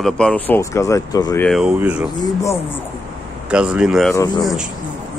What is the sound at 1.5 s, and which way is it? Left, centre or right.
Speech, centre.